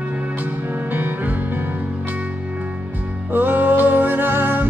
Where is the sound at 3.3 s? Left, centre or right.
Right.